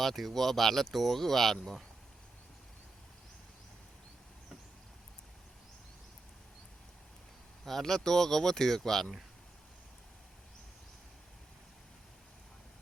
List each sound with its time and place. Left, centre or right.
0.0 s speech: centre
7.6 s speech: centre